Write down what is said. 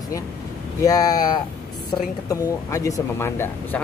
Ya sering ketemu aja sama Manda. Misalkan.